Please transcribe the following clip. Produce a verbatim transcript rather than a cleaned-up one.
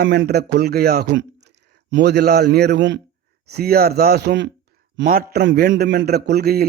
என்ற கொள்கையாகும். Motilal நேருவும் C. R. தாசும் மாற்றம் வேண்டுமென்ற கொள்கையில்.